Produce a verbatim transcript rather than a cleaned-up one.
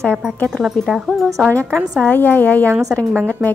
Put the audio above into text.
Saya pakai terlebih dahulu, soalnya kan saya ya yang sering banget.